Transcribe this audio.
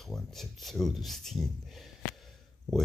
اخوان 69.